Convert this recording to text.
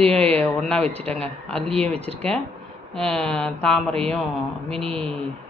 ஒன்றா வச்சுட்டேங்க. அல்லியும் வச்சுருக்கேன், தாமரையும் மினி.